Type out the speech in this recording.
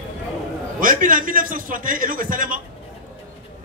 Oyebi na 1961 eloko esalema.